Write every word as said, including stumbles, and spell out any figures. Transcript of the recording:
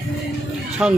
ช่อง